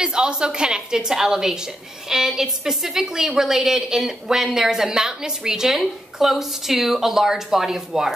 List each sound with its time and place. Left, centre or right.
0.0 s a woman's voice: centre